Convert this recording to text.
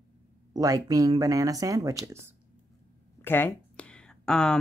Like being banana sandwiches. Okay?